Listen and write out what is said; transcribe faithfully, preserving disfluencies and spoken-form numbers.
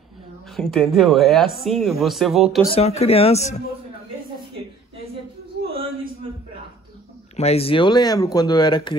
Não. Entendeu? É assim, você voltou a ser uma criança. Almoço na mesa, filho, nós ia tudo voando em cima do prato. Mas eu lembro quando eu era criança.